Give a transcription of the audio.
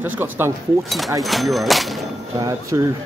Just got stung 48 euros to